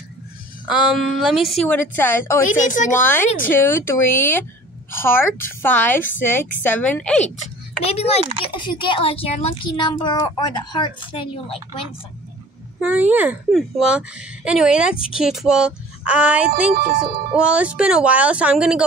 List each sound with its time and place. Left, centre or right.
0.7 s a woman's voice: centre
2.4 s speech: left
3.0 s speech: centre
5.6 s speech: centre
7.8 s speech: left
12.8 s a woman's voice: centre